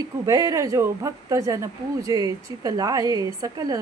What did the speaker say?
कुबेर जो भक्त जन पूजे चित लाये सकल.